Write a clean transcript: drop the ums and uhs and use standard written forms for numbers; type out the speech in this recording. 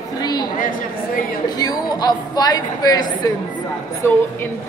Three. Queue of five persons. So in